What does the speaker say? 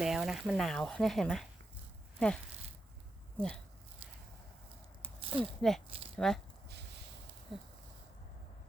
แล้วนะ มันหนาวเนี่ยเห็นไหม เนี่ย เนี่ย เนี่ยเห็นไหม